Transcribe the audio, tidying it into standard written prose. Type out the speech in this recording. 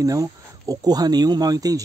Não ocorra nenhum mal entendido.